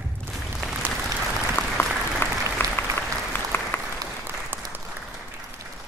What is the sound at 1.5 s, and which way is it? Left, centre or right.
Applause, left.